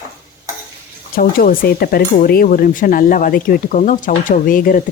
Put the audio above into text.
சௌச்சௌவை சேர்த்த பிறகு ஒரே ஒரு நிமிஷம் நல்லா வதக்கி விட்டுக்கோங்க. சௌச்சௌ வேகிறதுக்கு.